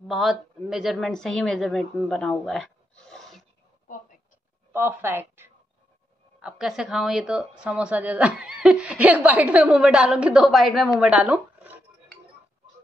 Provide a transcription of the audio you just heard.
बहुत मेजरमेंट, सही मेजरमेंट में बना हुआ है। परफेक्ट। अब कैसे खाऊं ये तो समोसा जैसा। एक बाइट में मुंह में डालूं कि दो बाइट में मुंह में डालूं।